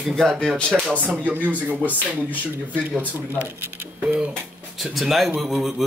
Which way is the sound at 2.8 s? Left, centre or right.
Right.